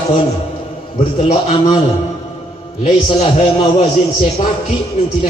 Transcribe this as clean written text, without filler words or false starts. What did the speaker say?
Bâdâ tello' amal. Laisa laha mawazin, sè paghi' neng dina